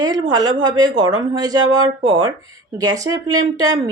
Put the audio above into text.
তেল ভালোভাবে গরম হয়ে যাওয়ার পর গ্যাসের ফ্লেমটা